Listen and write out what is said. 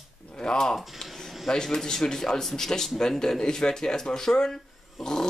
Naja, gleich wird sich für dich alles im Schlechten wenden, denn ich werde hier erstmal schön.